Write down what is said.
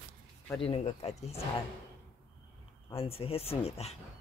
버리는 것까지 잘 완수했습니다.